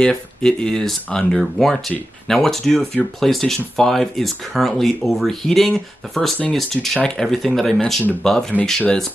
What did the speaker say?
If it is under warranty. Now, what to do if your PlayStation 5 is currently overheating? The first thing is to check everything that I mentioned above to make sure that it's